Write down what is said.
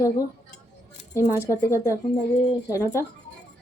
দেখো, এই মাছ কাটতে কাটতে এখন বাজে 9:30।